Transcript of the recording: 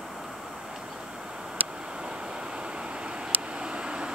(no speech)